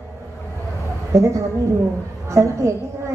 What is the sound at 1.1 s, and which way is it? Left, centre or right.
A woman's voice, right.